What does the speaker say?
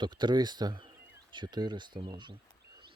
300, 400 може.